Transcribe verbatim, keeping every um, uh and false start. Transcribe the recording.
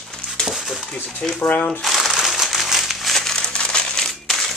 Put a piece of tape around.